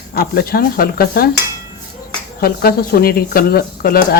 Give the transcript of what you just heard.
आपलं छान हलकासा हलकासा सोनेरी कलर.